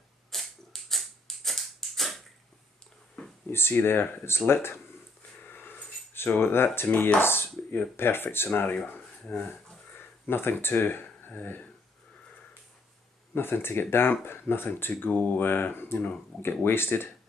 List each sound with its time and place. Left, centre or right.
0.3 s a sound: centre
3.5 s speech: left
5.4 s a sound: left
7.2 s speech: left
7.4 s speech: left
7.9 s speech: left
9.3 s speech: centre
10.2 s speech: left
13.3 s speech: left